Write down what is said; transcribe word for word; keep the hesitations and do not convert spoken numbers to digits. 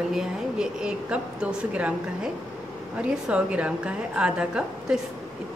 लिया है। ये एक कप दो सौ ग्राम का है और ये सौ ग्राम का है, आधा कप। तो इस।